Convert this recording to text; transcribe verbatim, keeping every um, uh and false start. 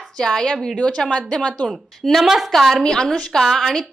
च्या या व्हिडिओच्या माध्यमातून. नमस्कार, मी अनुष्का आणि.